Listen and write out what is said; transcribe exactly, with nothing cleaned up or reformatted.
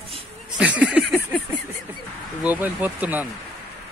Mobile ಹೊತ್ತು ನಾನು.